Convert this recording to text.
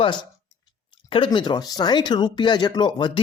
ખેડૂત મિત્રો, 60 રૂપિયા જેટલો વધી.